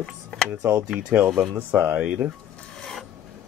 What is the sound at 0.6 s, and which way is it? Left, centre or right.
Speech, right.